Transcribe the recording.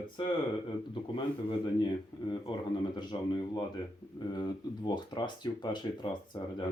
Це документи, видані органами державної влади двох трастів. Перший траст — це